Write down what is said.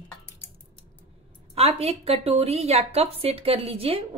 आप एक कटोरी या कप सेट कर लीजिए।